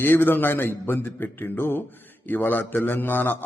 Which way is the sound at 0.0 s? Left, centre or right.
Left.